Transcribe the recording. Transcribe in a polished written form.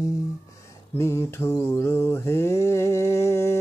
নিঠুর হে।